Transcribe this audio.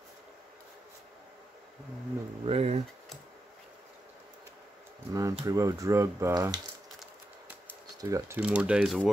Another rare. Mine pretty well drugged by. Still got 2 more days of work.